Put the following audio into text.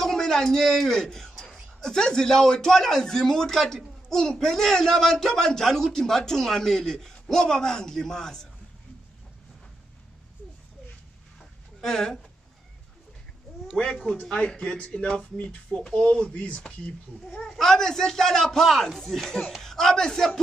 Kumele anyeywe sezilawo ethwala nzima ukuthi kanti ungiphelele abantu abanjani ukuthi mbathungamele ngoba bayangilimaza. Where could I get enough meat for all these people? Abe sehlala phansi, abe.